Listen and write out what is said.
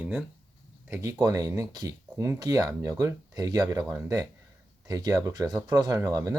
있는 대기권에 있는 공기의 압력을 대기압이라고 하는데, 대기압을 그래서 풀어 설명하면은